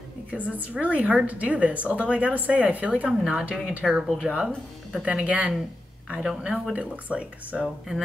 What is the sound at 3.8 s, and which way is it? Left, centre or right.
Speech, centre.